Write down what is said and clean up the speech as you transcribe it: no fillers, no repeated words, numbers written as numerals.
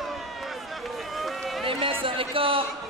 Nee mensen, ik.